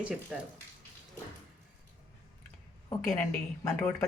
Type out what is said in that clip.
చెప్తారు. ఓకేనండి, మన రోటి.